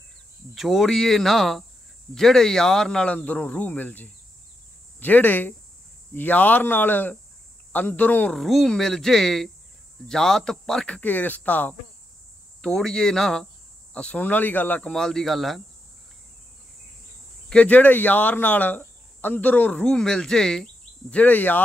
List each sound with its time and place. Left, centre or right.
0.6 s speech: centre
3.2 s speech: left
8.3 s speech: centre
10.9 s speech: left
12.6 s speech: centre
13.9 s speech: centre
14.2 s speech: left
14.8 s speech: centre
17.5 s speech: left
19.8 s speech: centre
21.1 s speech: left